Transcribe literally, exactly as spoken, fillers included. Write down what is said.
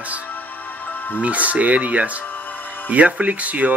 Miserias y aflicciones.